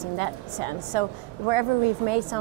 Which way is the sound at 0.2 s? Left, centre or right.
Right.